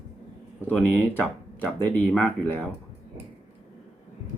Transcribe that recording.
ตัวนี้จับได้ดีมากอยู่แล้ว